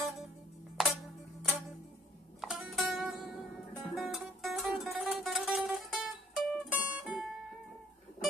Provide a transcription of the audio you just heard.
(no speech)